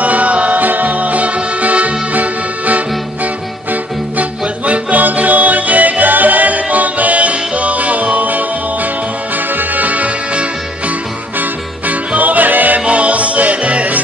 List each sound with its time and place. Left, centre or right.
0.0 s music: right
4.2 s music: right
9.6 s music: right
12.2 s music: right
12.8 s music: right